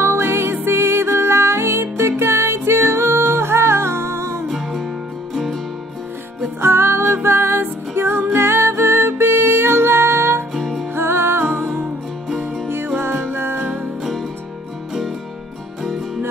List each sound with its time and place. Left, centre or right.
0.0 s music: right
4.5 s music: centre
6.6 s music: right
11.4 s music: right
12.6 s music: right